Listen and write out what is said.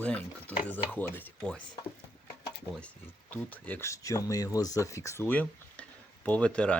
Легенько туди заходить. Ось. Ось. І тут, якщо ми його зафіксуємо, повитираємо.